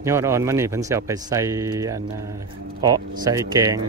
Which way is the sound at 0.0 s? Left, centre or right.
Centre.